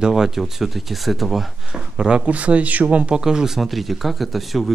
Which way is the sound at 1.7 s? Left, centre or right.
Right.